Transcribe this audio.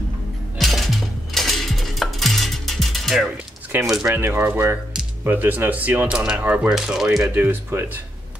There we go. This came with brand new hardware, but there's no sealant on that hardware, so all you got to do is put